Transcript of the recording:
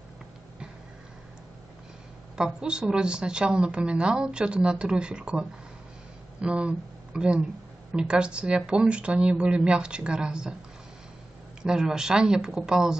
По вкусу вроде сначала напоминал что-то на трюфельку, но, блин, мне кажется, я помню, что они были мягче гораздо. Даже в Ашане я покупала.